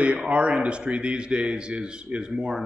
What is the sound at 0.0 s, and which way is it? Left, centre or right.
A man's voice, right.